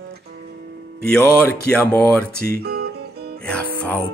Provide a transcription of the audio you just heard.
Pior que a morte é a falta.